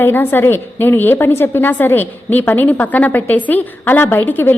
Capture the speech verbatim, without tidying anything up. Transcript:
అయినా సరే, నేను ఏ పని చెప్పినా సరే నీ పనిని పక్కన పెట్టేసి అలా బయటికి వెళ్ళి.